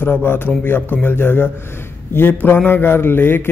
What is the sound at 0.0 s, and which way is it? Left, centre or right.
A man's voice, left.